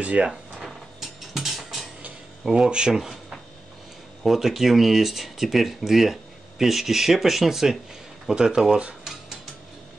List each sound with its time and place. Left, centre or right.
0.0 s speech: right
0.3 s mechanisms: centre
2.4 s speech: centre
4.2 s speech: centre